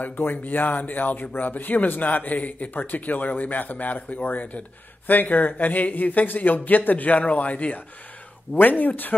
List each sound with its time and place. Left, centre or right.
0.0 s speech: left